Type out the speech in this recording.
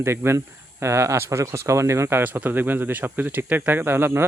দেখবেন, আশপাশে খোঁজখবর নেবেন, কাগজপত্র দেখবেন, যদি সব কিছু ঠিকঠাক থাকে তাহলে আপনারা।